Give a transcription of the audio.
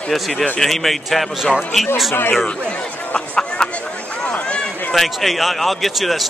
Yes, he did. You know, he made Tapizar eat some dirt. Thanks. Hey, I'll get you that.